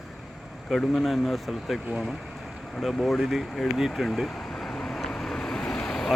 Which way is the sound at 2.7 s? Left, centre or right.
Centre.